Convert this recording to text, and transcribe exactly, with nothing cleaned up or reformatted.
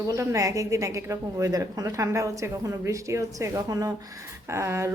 বললাম না, এক এক দিন এক এক রকম ওয়েদার, কখনো ঠান্ডা হচ্ছে, কখনো বৃষ্টি হচ্ছে, কখনো।